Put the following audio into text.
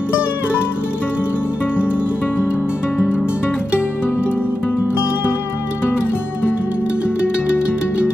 (no speech)